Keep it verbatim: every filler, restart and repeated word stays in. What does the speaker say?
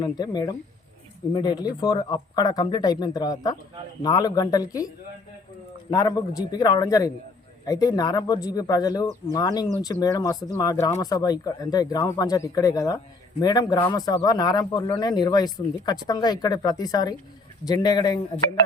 అంటే madam immediately four అక్కడ complete అయిపోయిన తర్వాత నాలుగు గంటలకి నారాయణపూర్ జీపీకి రావడం జరిగింది. అయితే ఈ నారాయణపూర్ జీపీ ప్రజలు మార్నింగ్ నుంచి మేడం వస్తుంది, మా గ్రామ సభ ఇక్కడ, అంటే గ్రామ పంచాయతీ ఇక్కడే కదా, మేడం గ్రామ సభ నారాయణపూర్లోనే నిర్వహిస్తుంది, ఖచ్చితంగా ఇక్కడే ప్రతిసారి జెండా ఎగడే జెండా.